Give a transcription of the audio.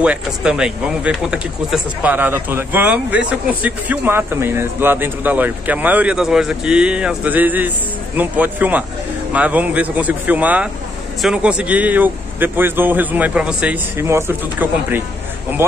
Cuecas também. Vamos ver quanto é que custa essas paradas todas. Vamos ver se eu consigo filmar também, né? Lá dentro da loja. Porque a maioria das lojas aqui, às vezes, não pode filmar. Mas vamos ver se eu consigo filmar. Se eu não conseguir, eu depois dou o resumo aí pra vocês e mostro tudo que eu comprei. Vambora?